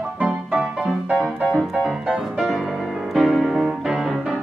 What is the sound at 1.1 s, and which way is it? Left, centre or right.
Music, centre.